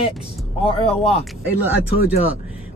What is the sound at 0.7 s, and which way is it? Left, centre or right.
Speech, left.